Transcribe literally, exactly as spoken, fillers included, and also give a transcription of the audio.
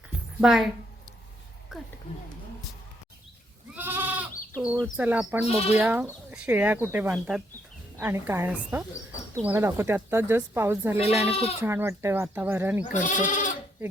Bye. तो चला, आपण बघूया शेळ्या कुठे बांधतात आणि काय असतं. तुम्हाला दाखवते. आत्ता जस्ट पाऊस झालेला आहे आणि खूप छान वाटतंय वातावरण इकडचं.